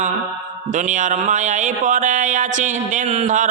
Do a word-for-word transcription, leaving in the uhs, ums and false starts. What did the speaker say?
দুনিয়ার মায়াই পরে আছি দিন ধর।